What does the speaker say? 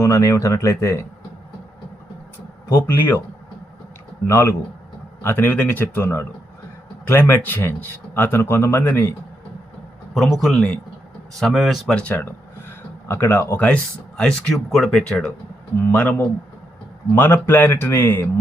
ఉన్నాను ఏమిటన్నట్లయితే, Pope Leo 4 అతని ఈ విధంగా చెప్తున్నాడు, క్లైమేట్ చేంజ్. అతను కొంతమందిని ప్రముఖుల్ని సమావేశపరిచాడు. అక్కడ ఒక ఐస్ క్యూబ్ కూడా పెట్టాడు. మనము మన ప్లానెట్ని,